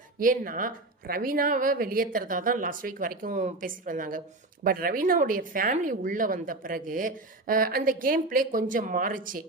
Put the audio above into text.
ஏன்னா ரவீனாவை வெளியேற்றுறதா தான் last week வரைக்கும் பேசிட்டு வந்தாங்க. பட் ரவீனாவுடைய ஃபேமிலி உள்ளே வந்த பிறகு அந்த கேம் பிளே கொஞ்சம் மாறுச்சு.